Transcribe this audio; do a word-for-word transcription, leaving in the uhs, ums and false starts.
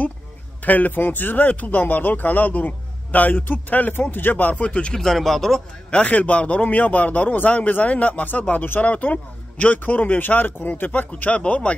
Телефон чиз бизанем, ютуб дам, бардоро, канал дорум. Дар ютуб телефон тиҷа барфои тоҷикӣ бизанем, бардоро. Як хел бардоро мия, бародаро, занг безанем, мақсад бардошта наметавонам. Ҷои корум бем, шаҳри Қурғонтепа, кӯчаи Баҳор.